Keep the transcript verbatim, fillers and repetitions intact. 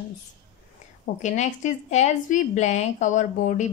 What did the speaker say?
Okay, next is as we blank our body.